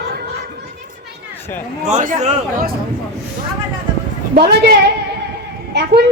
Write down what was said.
বলো যে এখন।